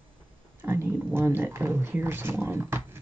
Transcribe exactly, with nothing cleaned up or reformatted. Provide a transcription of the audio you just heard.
I need one that, oh, here's one.